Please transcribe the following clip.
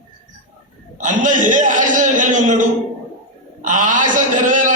అన్న ఏ ఆశ కలిగి ఉన్నాడు, ఆ ఆశ నెరవేరాలి.